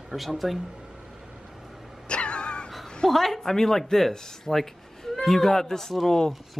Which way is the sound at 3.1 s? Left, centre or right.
Centre.